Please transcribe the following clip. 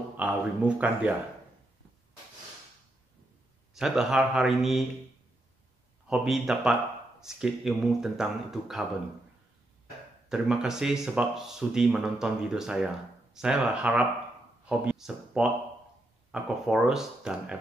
Removekan dia. Saya berharap hari ini hobi dapat sikit ilmu tentang itu carbon. Terima kasih sebab sudi menonton video saya. Saya berharap hobi support Aquaforest dan.